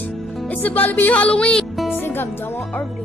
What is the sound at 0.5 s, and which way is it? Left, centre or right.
Speech, left.